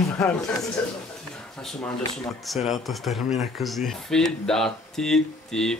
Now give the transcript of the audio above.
Adesso mangio, adesso mangio. La serata termina così. Fidati.